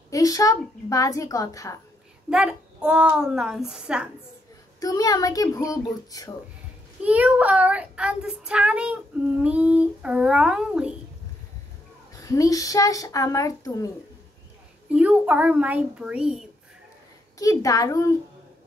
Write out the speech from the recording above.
এসব বাজে কথা। That all nonsense. তুমি আমাকে ভুল বুঝছো। You are understanding me wrongly. নিঃশ্বাস আমার তুমি। You are my breath. কি দারুণ।